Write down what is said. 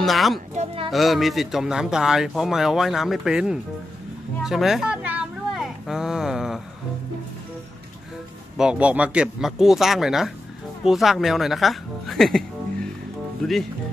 น้ำ จมน้ำ เออ มีสิทธิ์จมน้ำตาย เพราะแมวว่ายน้ำไม่เป็น ใช่ไหม ชอบน้ำด้วย บอกมาเก็บมากู้ซากหน่อยนะ กู้ซากแมวหน่อยนะคะ ดูดิ